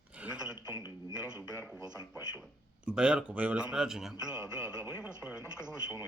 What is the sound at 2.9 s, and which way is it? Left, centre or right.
A man's voice, centre.